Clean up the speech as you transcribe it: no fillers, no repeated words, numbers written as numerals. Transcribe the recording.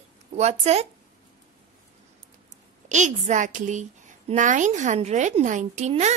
What's it? Exactly 999.